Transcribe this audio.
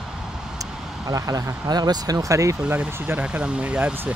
على حالها. هذا بس حنو خريف ولا قد الشجر هكذا يابسة.